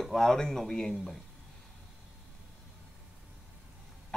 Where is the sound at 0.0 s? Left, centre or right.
Centre.